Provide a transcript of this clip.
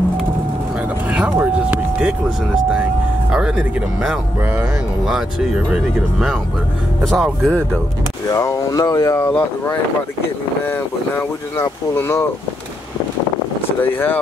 Man, the power is just ridiculous in this thing. I really need to get a mount, bro. I ain't gonna lie to you. I really need to get a mount, but it's all good though. Yeah, I don't know, y'all. A lot of rain about to get me, man. But now we just not pulling up to their house.